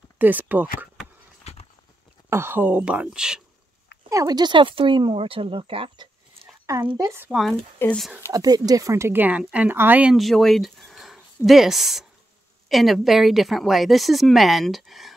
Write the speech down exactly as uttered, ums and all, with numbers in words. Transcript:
this book a whole bunch. Yeah, we just have three more to look at. And this one is a bit different again. And I enjoyed this in a very different way. This is Mend.